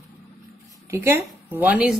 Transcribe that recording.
ठीक है, 1 is.